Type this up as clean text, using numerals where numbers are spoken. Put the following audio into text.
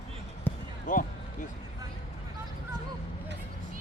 Ром, ти.